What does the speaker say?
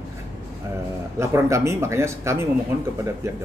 Laporan kami, makanya kami memohon kepada pihak.